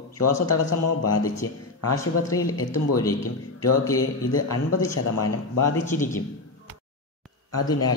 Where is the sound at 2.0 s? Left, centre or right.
Centre.